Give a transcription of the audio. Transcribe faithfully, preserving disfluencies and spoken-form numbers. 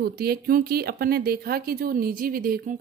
होती है, क्योंकि अपन ने देखा कि जो निजी विधेयकों।